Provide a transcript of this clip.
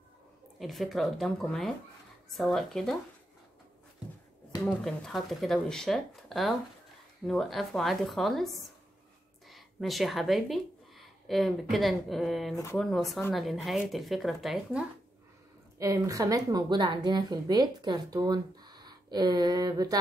الفكرة قدامكم اهي، سواء كده ممكن يتحط كده ويشات أو نوقفه عادي خالص. ماشي يا حبايبي، بكده نكون وصلنا لنهاية الفكرة بتاعتنا. من خامات موجودة عندنا في البيت، كرتون بتاع.